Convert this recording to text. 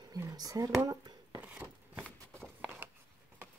Non servono.